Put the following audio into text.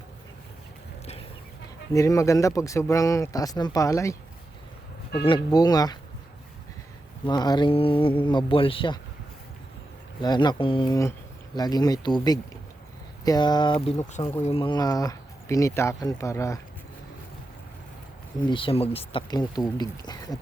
Hindi rin maganda pag sobrang taas ng palay. Pag nagbunga, maaaring mabuwal siya. Lalo na kung laging may tubig. Kaya binuksan ko yung mga pinitakan para hindi siya mag-stuck yung tubig. At